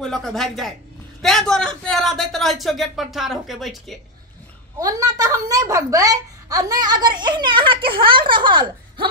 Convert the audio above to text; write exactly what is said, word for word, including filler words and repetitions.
कोई लऽ के भागि जाए, तें दुआरे हम पहरा दैत रहै छियौ गेट पर ठाढ़ होके बैठ के। ओना तऽ हम नहि भगबै आ नहि अगर एहने अहाँके हाल रहल। हम।